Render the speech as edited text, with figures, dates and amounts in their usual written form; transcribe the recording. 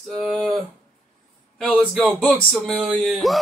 Hell, let's go. Books A Million.